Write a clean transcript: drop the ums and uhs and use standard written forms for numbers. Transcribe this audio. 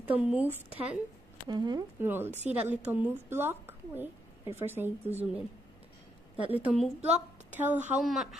Little move 10. You know, see that little move block? Wait, at first I need to zoom in. That little move block tell how much.